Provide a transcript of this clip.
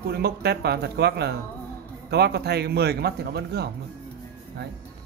Mốc test vào thật các bác là các bác có thay 10 cái mắt thì nó vẫn cứ hỏng thôi. Đấy.